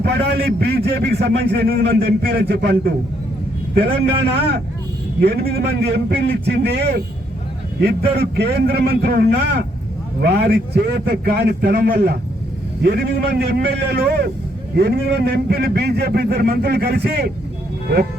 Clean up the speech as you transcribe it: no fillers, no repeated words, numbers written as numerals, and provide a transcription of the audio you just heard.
పడాలి బీజేపీకి సంబంధించిన 8 మంది ఎంపీలు అని చెప్పంటూ తెలంగాణ 8 మంది ఎంపీలు ఇచ్చింది. ఇద్దరు కేంద్ర మంత్రులున్నా వారి చేత కాని తనం వల్ల 8 మంది ఎమ్మెల్యేలు, 8 మంది ఎంపీలు, బీజేపీ ఇద్దరు మంత్రులు కలిసి.